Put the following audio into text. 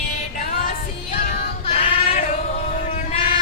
ડોસિયો કાળો.